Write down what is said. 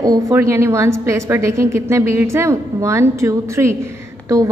O4 यानी ones place पर देखें कितने बीड्स हैं, 1 2 3, तो।